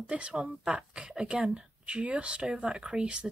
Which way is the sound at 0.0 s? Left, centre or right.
Right.